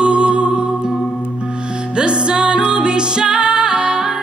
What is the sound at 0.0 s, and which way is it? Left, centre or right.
Music, right.